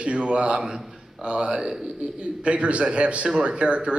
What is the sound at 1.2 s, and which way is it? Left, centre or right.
Speech, right.